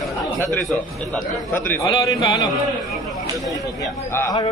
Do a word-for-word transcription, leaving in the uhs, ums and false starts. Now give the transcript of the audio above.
છત્રીસો છત્રીસો. હાલો અરવિંદભાઈ, હાલો. હા.